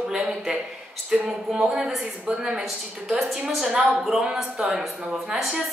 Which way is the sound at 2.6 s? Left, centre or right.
Centre.